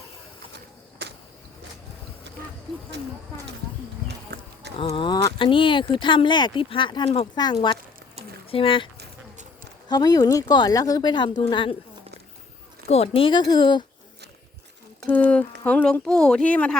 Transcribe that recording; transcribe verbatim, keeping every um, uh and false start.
พระที่ท่านมาสร้างวัดนี้ไว้ อ๋อ อันนี้คือถ้ำแรกที่พระท่านมาสร้างวัด ใช่ไหม เขามาอยู่นี่ก่อนแล้วคือไปทำตรงนั้น โกดนี้ก็คือ คือของหลวงปู่ที่มาท